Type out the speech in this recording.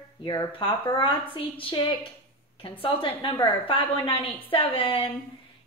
Your paparazzi chick, consultant number 51987.